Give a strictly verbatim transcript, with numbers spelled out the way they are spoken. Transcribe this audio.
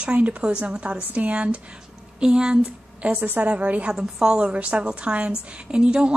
Trying to pose them without a stand. And as I said, I've already had them fall over several times, and you don't